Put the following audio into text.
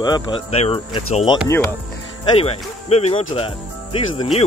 But it's a lot newer. Anyway, moving on to that. These are the new